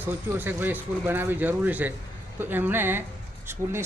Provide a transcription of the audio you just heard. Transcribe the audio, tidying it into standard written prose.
સોચ્યું હશે કે ભાઈ, સ્કૂલ બનાવવી જરૂરી છે, તો એમણે સ્કૂલની.